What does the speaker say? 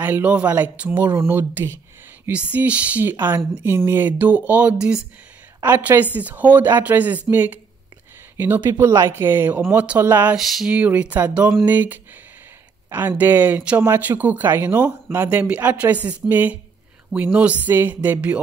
I love her like tomorrow no day. You see, she and Ini Edo, all these actresses, old actresses make, you know, people like Omotola, she, Rita Dominic, and Chioma Chukwuka, you know, now them be actresses may we know say they be.